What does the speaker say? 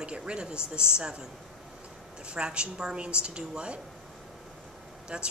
To get rid of is this 7. The fraction bar means to do what? That's